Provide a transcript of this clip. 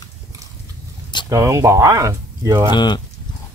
Rồi ông bỏ à, vừa. Ừ.